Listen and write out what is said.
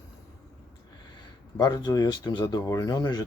Bardzo jestem zadowolniony, że